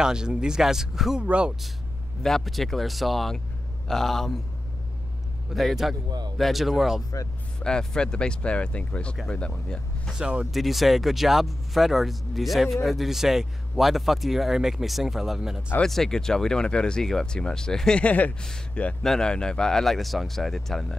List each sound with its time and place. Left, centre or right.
0.0 s speech: centre
1.2 s speech: centre
2.2 s speech: centre
5.5 s speech: centre
7.6 s speech: centre
10.1 s speech: centre
10.5 s speech: centre
15.8 s speech: centre
18.0 s speech: left
19.0 s speech: centre